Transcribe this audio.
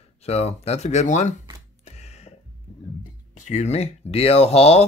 So that's a good one. Excuse me. DL Hall.